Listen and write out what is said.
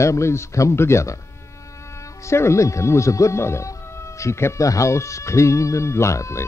Families come together. Sarah Lincoln was a good mother. She kept the house clean and lively.